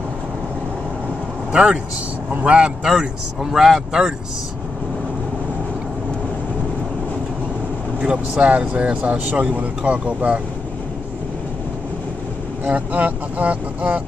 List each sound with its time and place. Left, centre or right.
1.5 s speech: centre
3.5 s speech: centre
8.0 s speech: centre
12.6 s speech: right